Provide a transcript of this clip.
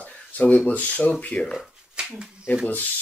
So it was so pure. It was.